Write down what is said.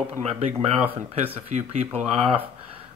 Open my big mouth and piss a few people off.